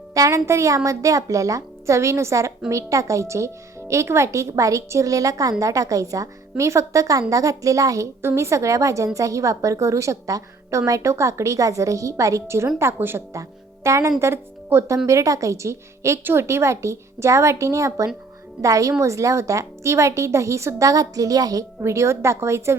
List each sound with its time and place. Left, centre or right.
0.1 s a woman's voice: right
8.2 s a woman's voice: right
12.8 s a woman's voice: right
13.3 s speech: right
14.9 s a woman's voice: right
21.8 s a woman's voice: right